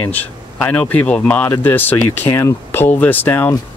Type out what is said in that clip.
I know people have modded this so you can pull this down.